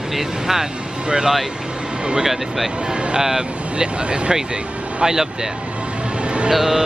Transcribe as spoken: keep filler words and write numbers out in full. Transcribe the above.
His hands were like, oh, we're going this way. Um, it's crazy. I loved it. Love.